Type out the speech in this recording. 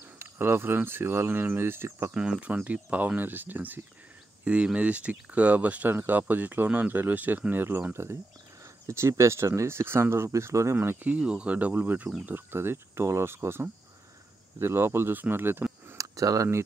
Hello friends, ఇవాళ నేను Majestic పక్కన ఉన్నటువంటి పావని రెసిడెన్సీ. ఇది మెజెస్టిక్ బస్ స్టాండ్కి ఆపోజిట్లోను and railway station నియర్లో ఉంటుంది. చీపెస్ట్ అండి, 600 రూపీస్లోనే మనకి ఒక డబుల్ బెడ్రూమ్ దొరుకుతుంది 12 అవర్స్ కోసం. ఇది లోపల చూసుకున్నట్లయితే చాలా నీట్.